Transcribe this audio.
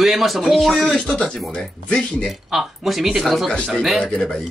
増えました。もうこういう人たちもね、ぜひね、あ、もし見てくださってたらね。参加していただければいい。